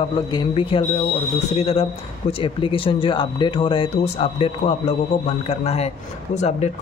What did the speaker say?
आप लोग गेम भी खेल रहे हो और दूसरी तरफ कुछ एप्लीकेशन जो अपडेट हो रहा है तो उस अपडेट को आप लोगों को बंद करना है। तो उस अपडेट।